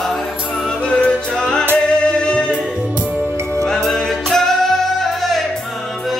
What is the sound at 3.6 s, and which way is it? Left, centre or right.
Music, centre.